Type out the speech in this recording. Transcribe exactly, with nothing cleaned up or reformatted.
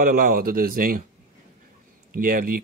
Lá, ó, do desenho. E é ali.